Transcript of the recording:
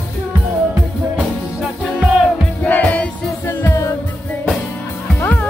Such a lovely place, it's a lovely place. Bye.